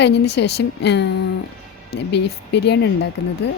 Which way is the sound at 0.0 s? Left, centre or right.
Left.